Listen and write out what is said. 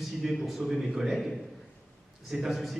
Suicider pour sauver mes collègues. C'est un suicide.